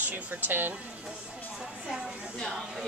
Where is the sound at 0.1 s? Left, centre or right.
Right.